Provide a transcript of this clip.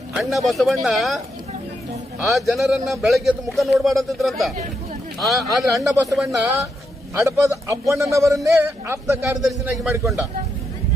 ಅಣ್ಣ ಬಸವಣ್ಣ ಆ ಜನರನ್ನ ಬೆಳಗ್ಗೆ ಎದ್ದು ಮುಖ ನೋಡಬಾರ್ದಂತಿದ್ರಂತ. ಆದ್ರೆ ಅಣ್ಣ ಬಸವಣ್ಣ ಹಡಪದ ಅಪ್ಪಣ್ಣನವರನ್ನೇ ಆಪ್ತ ಕಾರ್ಯದರ್ಶಿನಾಗಿ ಮಾಡಿಕೊಂಡ.